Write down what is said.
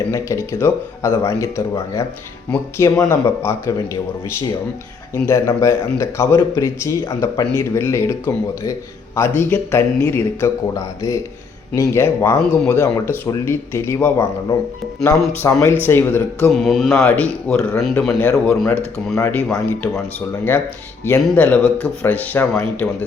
என்ன கிடைக்குதோ அதை வாங்கி தருவாங்க. முக்கியமாக நம்ம பார்க்க வேண்டிய ஒரு விஷயம், இந்த நம்ம அந்த கவரு பிரித்து அந்த பன்னீர் வெளில எடுக்கும்போது அதிக தண்ணீர் இருக்கக்கூடாது. நீங்கள் வாங்கும்போது அவங்கள்ட்ட சொல்லி தெளிவாக வாங்கணும். நாம் சமையல் செய்வதற்கு முன்னாடி ஒரு 2 மணி நேரம் 1 மணி நேரத்துக்கு முன்னாடி வாங்கிட்டு வான்னு சொல்லுங்கள். எந்த அளவுக்கு ஃப்ரெஷ்ஷாக வாங்கிட்டு வந்து.